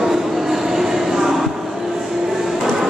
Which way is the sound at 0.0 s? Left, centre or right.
Centre.